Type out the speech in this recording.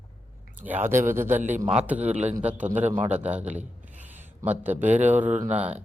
ಯಾವುದೇ ವಿಧದಲ್ಲಿ ಮಾತುಗಳಿಂದ ತೊಂದರೆ ಮಾಡೋದಾಗಲಿ, ಮತ್ತು ಬೇರೆಯವ್ರನ್ನ.